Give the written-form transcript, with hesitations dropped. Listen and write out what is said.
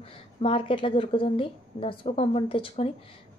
మార్కెట్లో దొరుకుతుంది. పసుపు కొమ్మును తెచ్చుకొని.